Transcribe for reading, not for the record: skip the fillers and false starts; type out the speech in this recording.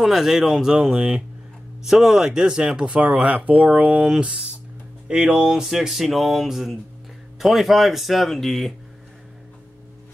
One has 8 ohms only. Something like this amplifier will have 4 ohms, 8 ohms, 16 ohms, and 25 70.